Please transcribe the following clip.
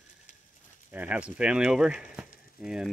and have some family over. And